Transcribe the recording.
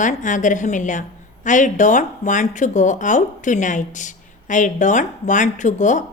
ആഗ്രഹമില്ല. I don't want to go out tonight. I don't want to go.